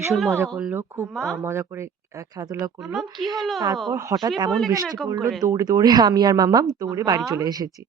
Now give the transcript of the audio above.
ভীষণ মজা করলো, খুব মজা করে খেলাধুলা করলো। কি হলো? তারপর হঠাৎ এমন বৃষ্টি পড়লো, দৌড়ে দৌড়ে আমি আর মামাম দৌড়ে বাড়ি চলে এসেছি।